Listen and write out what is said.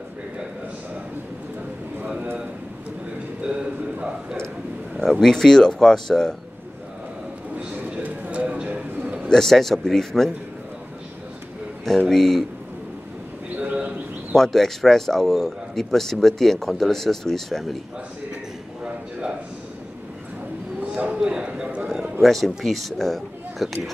Peringkat dasar di mana bila kita letakkan We feel, of course, the sense of bereavement, and we want to express our deepest sympathy and condolences to his family. Masih kurang jelas siapa yang akan bagi Rest in peace, Kirk.